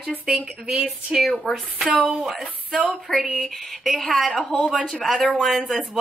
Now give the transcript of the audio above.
I just think these two were so, so pretty. They had a whole bunch of other ones as well.